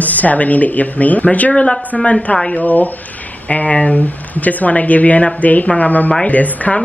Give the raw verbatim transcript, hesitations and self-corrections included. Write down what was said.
seven in the evening. Medyo relax naman tayo. And just wanna give you an update, mga mamay. This coming